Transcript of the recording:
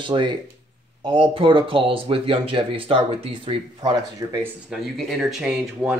All protocols with Youngevity start with these three products as your basis. Now you can interchange one